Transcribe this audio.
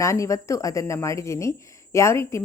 ನಾನಿವತ್ತು ಅದನ್ನು ಮಾಡಿದ್ದೀನಿ. ಯಾವ ರೀತಿ.